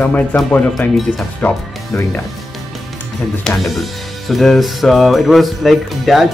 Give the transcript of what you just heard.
At some point of time, we just have stopped doing that. It's understandable. So this it was like that.